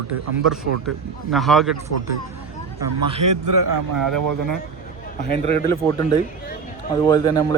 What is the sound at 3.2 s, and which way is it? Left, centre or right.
A man's voice, right.